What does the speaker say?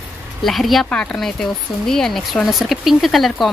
Leheriya pattern అయితే వస్తుంది. And next one వచ్చేసరికి పింక్ కలర్.